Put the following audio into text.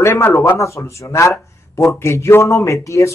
Problema lo van a solucionar porque yo no metí esos.